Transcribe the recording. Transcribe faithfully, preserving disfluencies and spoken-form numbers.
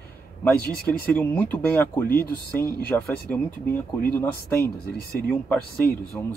Mas diz que eles seriam muito bem acolhidos, Sem e Jafé seriam muito bem acolhidos nas tendas, eles seriam parceiros, vamos